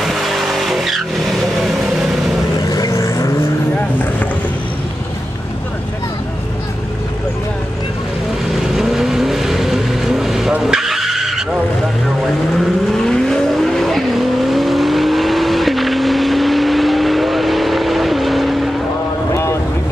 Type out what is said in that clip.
Rose underway.